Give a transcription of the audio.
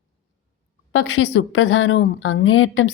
പക്ഷേ സുപ്രധാനവും അങ്ങേയറ്റം.